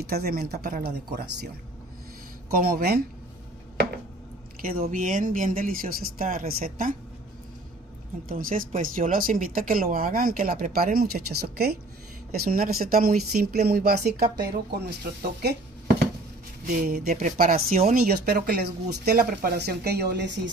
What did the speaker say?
De menta para la decoración. Como ven, quedó bien, bien deliciosa esta receta. Entonces, pues yo los invito a que lo hagan, que la preparen, muchachas, ¿ok? Es una receta muy simple, muy básica, pero con nuestro toque de preparación. Y yo espero que les guste la preparación que yo les hice.